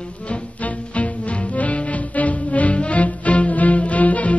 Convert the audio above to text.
(no speech)